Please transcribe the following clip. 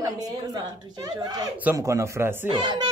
Msikose kitu chochote. So mko na furaha, sio?